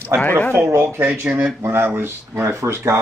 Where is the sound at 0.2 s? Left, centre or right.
Left.